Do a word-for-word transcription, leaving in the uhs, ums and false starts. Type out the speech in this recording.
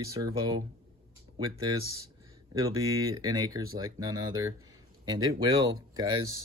Servo with this. It'll be in acres like none other. And it will, guys.